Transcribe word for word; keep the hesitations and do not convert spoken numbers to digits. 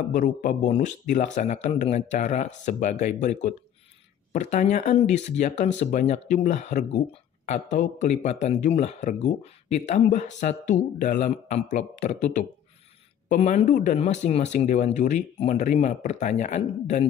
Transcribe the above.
Berupa bonus dilaksanakan dengan cara sebagai berikut. Pertanyaan disediakan sebanyak jumlah regu atau kelipatan jumlah regu ditambah satu dalam amplop tertutup. Pemandu dan masing-masing dewan juri menerima pertanyaan dan